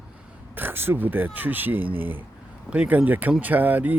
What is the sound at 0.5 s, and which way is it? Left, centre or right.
A man's voice, right.